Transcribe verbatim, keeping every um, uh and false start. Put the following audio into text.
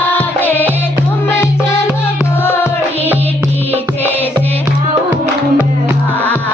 आगे, तुम चलो घोड़ी पीछे से।